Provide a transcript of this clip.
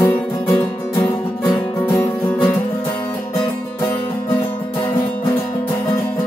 (no speech)